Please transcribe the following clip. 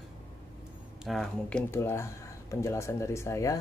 Nah, mungkin itulah penjelasan dari saya.